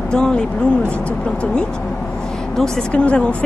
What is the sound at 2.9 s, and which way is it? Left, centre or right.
Speech, centre.